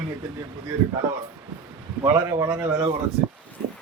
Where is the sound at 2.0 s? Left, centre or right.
Right.